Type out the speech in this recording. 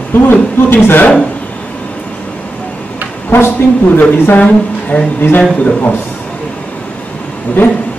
Two things, costing to the design and design to the cost. Okay?